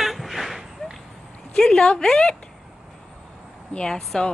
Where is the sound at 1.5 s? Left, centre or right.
Centre.